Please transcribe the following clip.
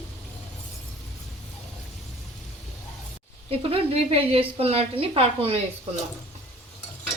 ఇప్పుడు deep fry చేసుకున్న వాటిని పాకంలో వేసుకుందాం.